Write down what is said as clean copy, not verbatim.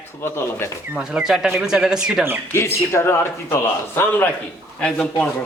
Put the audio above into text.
থোপা তলা দেখো। মাশাআল্লাহ, চারটা নিবে চার জায়গায় ছিটানো। কি ছিটানো আর কি তলা, চামড়া কি একদম 15।